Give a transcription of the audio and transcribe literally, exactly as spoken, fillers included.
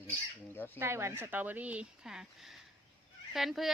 ไต้หวันสตรอเบอรี่ค่ะ เพื่อน